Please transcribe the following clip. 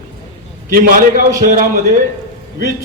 की मालेगाव शहरामध्ये वीज.